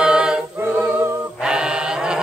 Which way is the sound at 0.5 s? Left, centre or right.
Right.